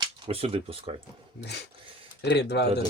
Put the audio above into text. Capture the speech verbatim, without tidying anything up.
Ось сюди пускай. Три, два, один.